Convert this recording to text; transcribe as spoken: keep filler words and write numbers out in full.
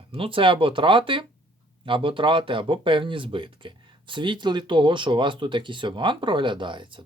Ну, це або трати, або трати, або певні збитки. В світлі того, що у вас тут якийсь обман проглядається,